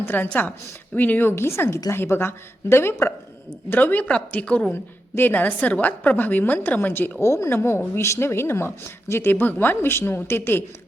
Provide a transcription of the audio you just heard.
मंत्रांचा विनियोगही सांगितला आहे. बघा, द्रव्यप्राप्ती करून देणारा सर्वात प्रभावी मंत्र म्हणजे ओम नमो विष्णवे नम. जेथे भगवान विष्णू तेथे.